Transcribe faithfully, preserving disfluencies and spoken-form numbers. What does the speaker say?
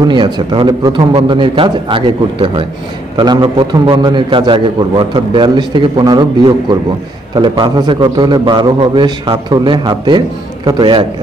আছে, তাহলে প্রথম বন্ধনীর কাজ আগে করতে হয়। তাহলে আমরা প্রথম বন্ধনীর কাজ আগে করব, অর্থাৎ বিয়াল্লিশ থেকে পনেরো বিয়োগ করব। তাহলে পাঁচ আছে কত হলে বারো হবে, সাত হলে হাতে কত এক।